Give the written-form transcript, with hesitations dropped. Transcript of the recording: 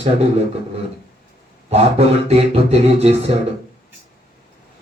ఈ లోకంలోని పాపం అంటే ఏంటో తెలియజేశాడు.